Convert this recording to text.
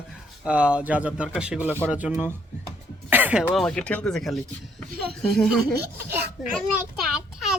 যা যা দরকার সেগুলো করার জন্য। ও আমাকে ঠেলতেছে খালি। আমি একটা।